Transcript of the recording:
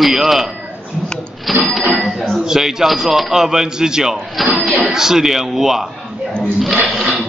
以2，所以叫做9/2，4.5瓦。